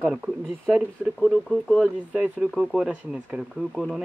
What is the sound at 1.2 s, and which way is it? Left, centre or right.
Speech, centre.